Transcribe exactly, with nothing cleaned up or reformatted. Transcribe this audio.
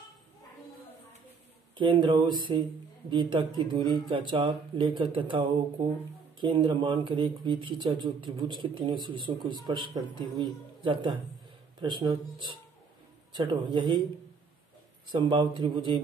केंद्र ओ से बी तक की दूरी का चाप लेकर तथा ओ को केंद्र मानकर एक वृत्त खींचा जो त्रिभुज के तीनों शीर्षों को स्पर्श करते हुए जाता है। प्रश्न छठवां, यही समबाहु त्रिभुज।